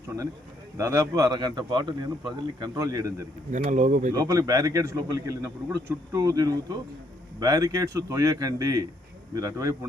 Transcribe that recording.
చూడండి, దాదాపు అరగంట పాటు నేను ప్రజల్ని కంట్రోల్ చేయడం జరిగింది. లోపలికి బ్యారికేడ్స్ లోపలికి వెళ్ళినప్పుడు కూడా చుట్టూ తిరుగుతూ బ్యారికేడ్స్ తోయకండి, మీరు అటువైపు.